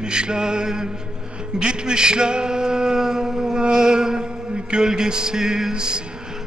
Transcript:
Gitmişler, gitmişler gölgesiz.